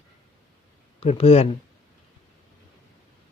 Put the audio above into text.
เพื่อนๆ